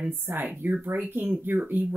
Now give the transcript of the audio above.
Inside. You're